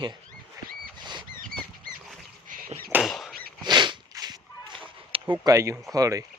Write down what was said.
સુકાઈ ગયું ખડે.